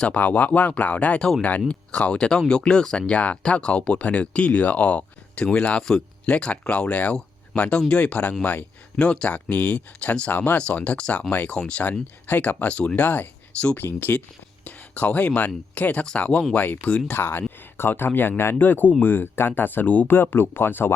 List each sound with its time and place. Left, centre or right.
0.0 s speech: left
11.3 s speech: left
11.5 s speech: centre
11.8 s speech: left
13.0 s speech: left
17.1 s speech: left
20.1 s speech: left